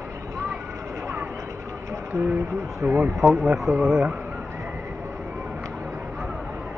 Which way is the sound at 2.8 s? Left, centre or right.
Right.